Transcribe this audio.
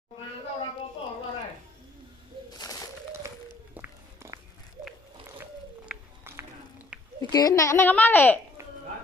Iki nang omah, Lek.